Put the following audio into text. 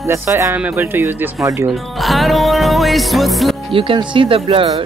That's why I am able to use this module. I don't wanna waste what's left. You can see the blur.